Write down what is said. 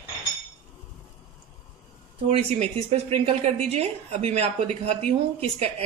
थोड़ी सी मेथी इस पर स्प्रिंकल कर दीजिए। अभी मैं आपको दिखाती हूँ कि इसका।